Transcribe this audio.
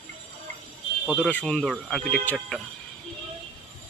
কতটা সুন্দর আর্কিটেকচারটা।